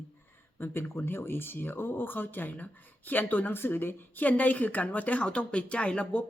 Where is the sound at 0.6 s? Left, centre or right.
Left.